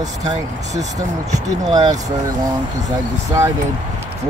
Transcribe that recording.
Tank system, which didn't last very long because I decided for